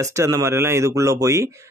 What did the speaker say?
Dust அந்த மாதிரிலாம் இதுக்குள்ளே போய்.